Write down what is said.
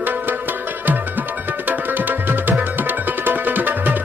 (no speech)